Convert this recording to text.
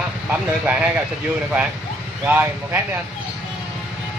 Bấm nữa các bạn ha, rồi xanh dương nè các bạn. Rồi một khác đi anh.